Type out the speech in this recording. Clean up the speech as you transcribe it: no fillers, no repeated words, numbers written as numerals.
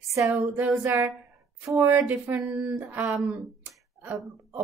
So those are four different